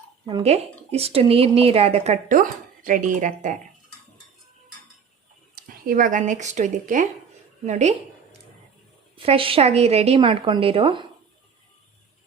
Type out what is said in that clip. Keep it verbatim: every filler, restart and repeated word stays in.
ನಮಗೆ ಇಷ್ಟು ನೀರು ನೀರಾದ ಕಟ್ಟು ರೆಡಿ ಇರುತ್ತೆ. ಇವಾಗ ನೆಕ್ಸ್ಟು ಇದಕ್ಕೆ ನೋಡಿ, ಫ್ರೆಶ್ ಆಗಿ ರೆಡಿ ಮಾಡ್ಕೊಂಡಿರೋ.